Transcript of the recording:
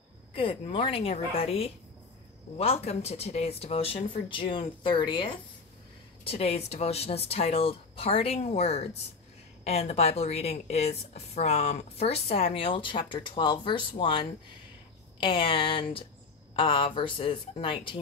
Good morning, everybody. Welcome to today's devotion for June 30th. Today's devotion is titled Parting Words, and the Bible reading is from 1 Samuel chapter 12, verse 1, and verses 19.